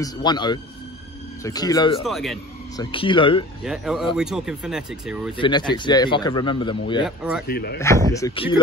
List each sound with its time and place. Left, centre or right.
0.0 s speech: centre
2.0 s speech: centre
2.8 s speech: centre
3.6 s speech: centre
5.4 s speech: centre
7.1 s speech: centre
7.4 s speech: left
7.8 s speech: centre